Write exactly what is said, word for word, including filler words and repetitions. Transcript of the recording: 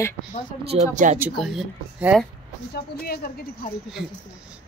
जो अब जा चुका है। है ऊंचा पुलिया करके दिखा रही थी।